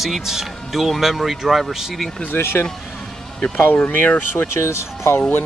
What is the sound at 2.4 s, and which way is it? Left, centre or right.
Speech, left.